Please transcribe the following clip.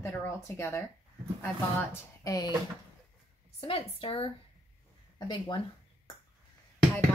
That are all together. I bought a cement stirrer, a big one. I